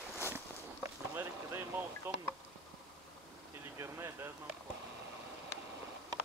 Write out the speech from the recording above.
Намерих къде е малко томно. Или гърне, да знам какво.